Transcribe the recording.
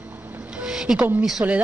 Y con mi soledad.